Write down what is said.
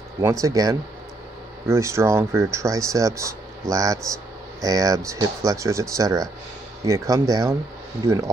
Once again, really strong for your triceps, lats, abs, hip flexors, etc. You're going to come down and do an